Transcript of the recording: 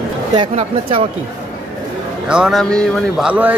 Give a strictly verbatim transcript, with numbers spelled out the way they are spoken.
তো এখন আপনার চাওয়া কি? এখন আমি মানে ভালো।